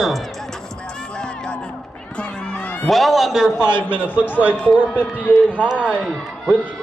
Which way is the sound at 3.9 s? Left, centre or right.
Right.